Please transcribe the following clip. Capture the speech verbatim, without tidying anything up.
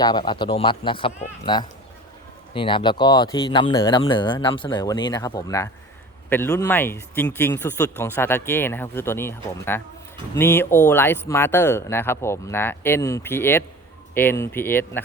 ยางแบบอัตโนมัตินะครับผมนะ นี่นะครับแล้วก็ที่นำเหนอนำเหนอนำเสนอวันนี้นะครับผมนะ เป็นรุ่นใหม่จริง ๆ สุด ๆ ของซาตาเก้นะครับคือตัวนี้ครับผมนะ Neo Light Master นะครับผมนะ N P S N P S นะ